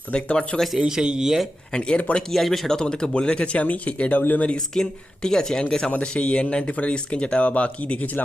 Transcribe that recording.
তো দেখতে পাচ্ছ গাইস এই সেই ইয়ে। অ্যান্ড এরপরে কী আসবে সেটাও তোমাদেরকে বলে রেখেছি আমি, সেই AWM এর স্কিন, ঠিক আছে। অ্যান্ড গাইস আমাদের সেই N94-এর স্কিন যেটা বা কী দেখেছিলাম।